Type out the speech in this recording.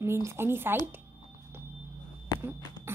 Means any site.